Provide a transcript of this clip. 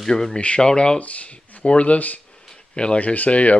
Giving me shout outs for this. And like I say,